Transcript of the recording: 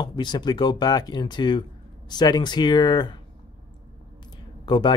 We simply go back into settings here, go back